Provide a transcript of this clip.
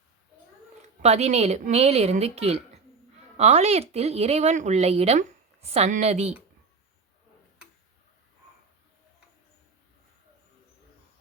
17 மேலிருந்து கீழ். ஆலயத்தில் இறைவன் உள்ள இடம் சன்னதி.